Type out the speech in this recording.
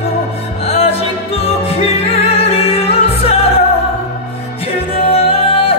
아직도 그리운 사람 그대.